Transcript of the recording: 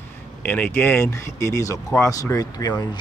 And again, it is a Chrysler 300.